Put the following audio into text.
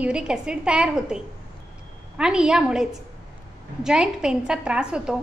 Uric acid तयार होते आणि यामुळेच जॉईंट पेनचा त्रास होतो.